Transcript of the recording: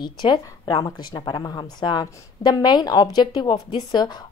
Teacher Ramakrishna Paramahamsa. The main objective of this